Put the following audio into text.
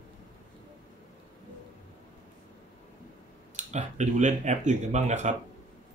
ไปดูเล่นแอปอื่นกันบ้างนะครับ